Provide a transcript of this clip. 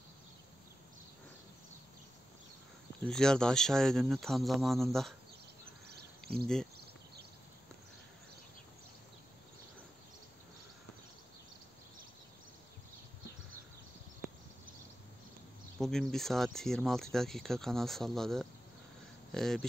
Rüzgar da aşağıya döndü, tam zamanında indi. Bugün 1 saat 26 dakika kanat salladı. Bir